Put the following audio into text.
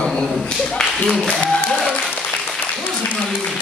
Mungu. Yo,